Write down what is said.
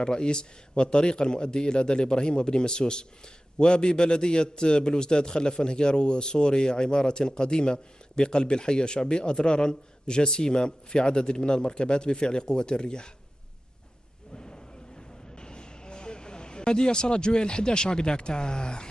الرئيس والطريق المؤدي إلى دال إبراهيم وبني مسوس. وببلدية بلوزداد خلف انهيار سور عمارة قديمة بقلب الحي الشعبي أضرارا جسيمة في عدد من المركبات بفعل قوة الرياح. هذه صارت جوية 11 هكذاك تاع.